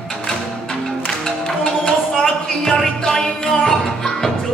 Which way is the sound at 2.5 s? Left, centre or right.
Centre.